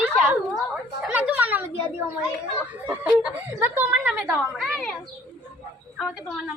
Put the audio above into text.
না, তোমার নামে দিয়া দিও আমাকে। না, তোমার নামে দাও আমাকে, আমাকে তোমার নামে।